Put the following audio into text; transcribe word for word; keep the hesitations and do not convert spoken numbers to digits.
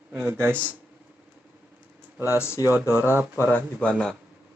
Eh, guys, Lasiodora parahybana.